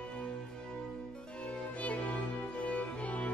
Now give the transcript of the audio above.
(no speech)